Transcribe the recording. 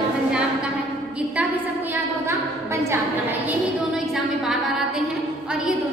पंजाब का है। गिद्दा भी सबको याद होगा, पंजाब का है। यही दोनों एग्जाम में बार बार आते हैं और ये दोनों।